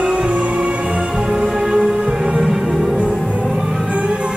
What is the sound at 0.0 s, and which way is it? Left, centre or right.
Music, right.